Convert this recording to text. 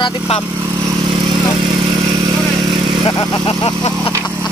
Ora dipam.